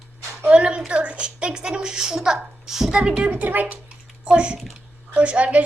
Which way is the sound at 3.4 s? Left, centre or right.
Right.